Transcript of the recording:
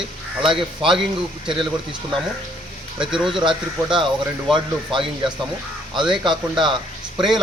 అలాగే ఫాగింగ్ చర్యలు కూడా తీసుకున్నాము. ప్రతిరోజు రాత్రిపూట ఒక 2 వార్డులు ఫాగింగ్ చేస్తాము. అదే కాకుండా స్ప్రే.